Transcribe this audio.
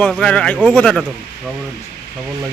ও কথাটা তো। সবর লাগে।